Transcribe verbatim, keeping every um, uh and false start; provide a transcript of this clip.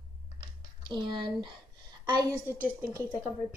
And I used it just in case I come for